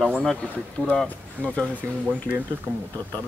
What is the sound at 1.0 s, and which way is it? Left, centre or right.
Speech, left.